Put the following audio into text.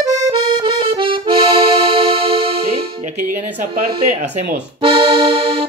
¿Sí? Ya que lleguen a esa parte, hacemos.